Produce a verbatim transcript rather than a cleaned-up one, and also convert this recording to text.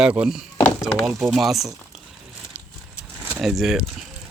এখন তো অল্প মাছ, এই যে।